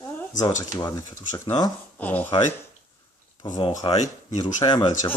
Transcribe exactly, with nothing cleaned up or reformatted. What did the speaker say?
Zobacz, jaki ładny kwiatuszek, no. Powąchaj. Powąchaj. Nie ruszaj, Amelcia.